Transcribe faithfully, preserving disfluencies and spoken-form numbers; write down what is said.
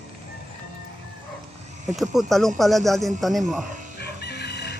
Ito po, talong pala dati ang tanim, oh.